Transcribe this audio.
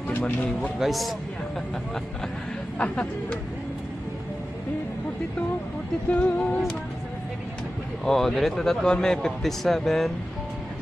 Maniwa, guys. 42, 42. Oh, diretso that one may 57.